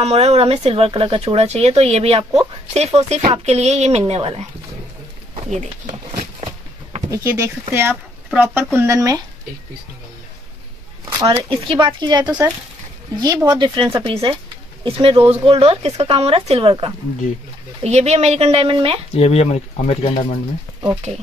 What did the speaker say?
हो रहा है और हमें सिल्वर कलर का चूड़ा चाहिए, तो ये भी आपको सिर्फ और सिर्फ आपके लिए ये मिलने वाला है। ये देखिए, देखिए देख सकते हैं आप प्रॉपर कुंदन में। एक पीस निकाल ले। और इसकी बात की जाए तो सर ये बहुत डिफरेंट सा पीस है, इसमें रोज गोल्ड और किसका काम हो रहा है, सिल्वर का। जी। ये भी अमेरिकन डायमंड में है? ये भी अमेरिकन डायमंड में। ओके।